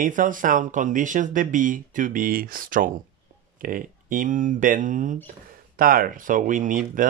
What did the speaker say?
Nasal sound conditions the B to be strong. Okay, inventar. So we need the